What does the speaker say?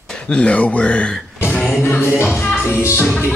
Lower.